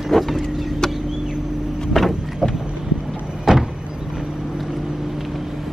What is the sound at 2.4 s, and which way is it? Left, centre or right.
Boat, centre.